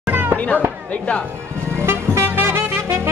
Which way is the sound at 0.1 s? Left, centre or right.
Right.